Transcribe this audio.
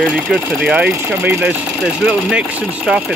Really good for the age. I mean, there's little nicks and stuff in